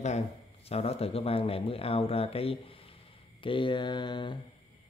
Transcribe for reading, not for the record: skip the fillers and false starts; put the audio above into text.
Van, sau đó từ cái van này mới out ra cái.